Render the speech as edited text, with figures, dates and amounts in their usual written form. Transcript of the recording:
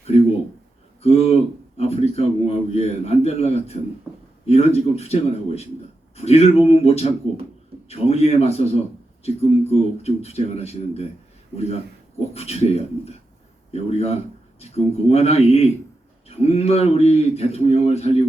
그리고 그 아프리카 공화국의 만델라 같은 이런 지금 투쟁을 하고 계십니다. 불의를 보면 못 참고 정의에 맞서서 지금 그 옥중 투쟁을 하시는데 우리가 꼭 구출해야 합니다. 우리가 지금 공화당이 정말 우리 대통령을 살리고.